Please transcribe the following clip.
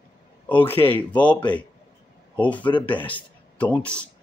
Okay, Volpe, hope for the best. Don't.